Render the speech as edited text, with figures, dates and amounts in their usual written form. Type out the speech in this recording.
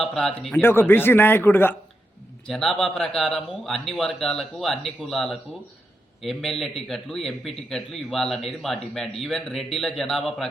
ప్రాతినిధ్యం అంటే ఒక బీసీ నాయకుడిగా జనాభా ప్రకారము అన్ని వర్గాలకు, అన్ని కులాలకు ఎమ్మెల్యే టికెట్లు, ఎంపీ టికెట్లు ఇవ్వాలనేది మా డిమాండ్. ఈవెన్ రెడ్డిల జనాభా.